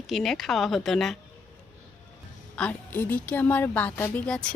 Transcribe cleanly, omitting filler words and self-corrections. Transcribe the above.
কিনে খাওয়া হতো না। আর এদিকে আমার বাতাবি গাছে।